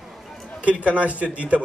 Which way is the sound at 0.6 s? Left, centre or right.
Right.